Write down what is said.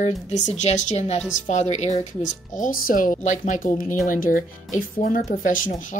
The suggestion that his father Eric, who is also, like Michael Nylander, a former professional hockey